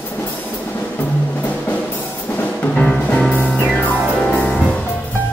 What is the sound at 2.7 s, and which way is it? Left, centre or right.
Music, centre.